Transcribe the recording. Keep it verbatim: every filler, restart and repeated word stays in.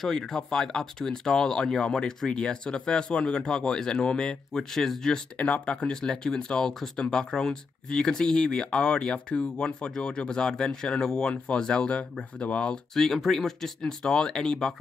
Show you the top five apps to install on your modded three D S. So the first one we're gonna talk about is Anome, which is just an app that can just let you install custom backgrounds. If you can see here, we already have two, one for JoJo Bizarre Adventure and another one for Zelda Breath of the Wild. So you can pretty much just install any background.